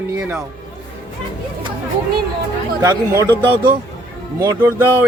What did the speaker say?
নিয়ে নাও। কাকু মটর দাও তো, মটর দাও।